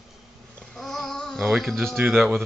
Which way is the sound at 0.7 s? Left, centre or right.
Centre.